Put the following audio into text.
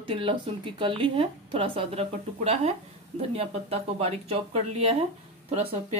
3 लहसुन की कली है, थोड़ा सा अदरक का टुकड़ा है, धनिया पत्ता को बारीक चॉप कर लिया है, थोड़ा सा।